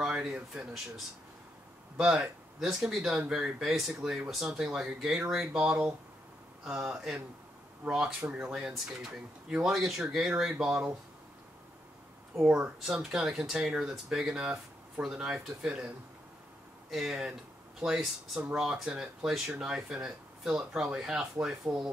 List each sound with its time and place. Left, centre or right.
0.1 s speech: centre
2.0 s speech: centre
12.4 s speech: centre
12.8 s speech: centre
16.9 s speech: centre